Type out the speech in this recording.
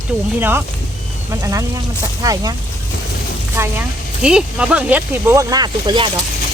จูมพี่น้อง มันอันนั้นยังมันถ่ายยัง ถ่ายยังพี่มาเบิ่งเฮ็ดพี่บ่เบิ่งหน้าตุกยาดอก